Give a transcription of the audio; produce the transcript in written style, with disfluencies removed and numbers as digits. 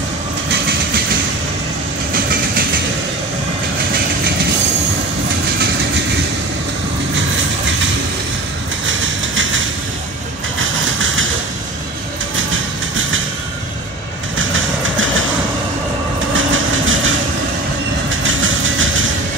(no speech)